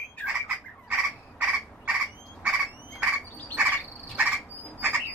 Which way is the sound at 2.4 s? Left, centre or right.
Centre.